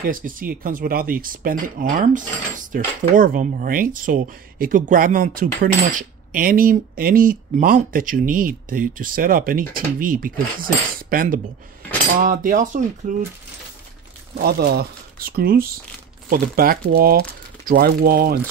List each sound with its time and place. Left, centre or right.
0.0 s speech: right
14.3 s speech: right